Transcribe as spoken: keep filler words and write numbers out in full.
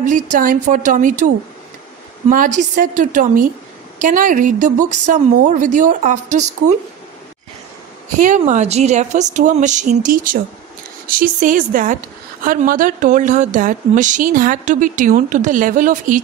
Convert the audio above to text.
Time for Tommy too. Margie said to Tommy, "Can I read the book some more with you after school?" Here Margie refers to a machine teacher. She says that her mother told her that machine had to be tuned to the level of each.